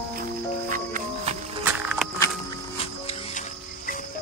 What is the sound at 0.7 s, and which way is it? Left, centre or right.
Music, right.